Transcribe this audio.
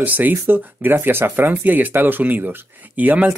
Se hizo gracias a Francia y Estados Unidos, y ha maltratado.